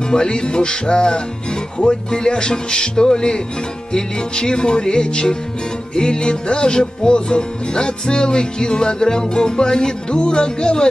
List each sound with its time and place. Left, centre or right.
0.1 s music: left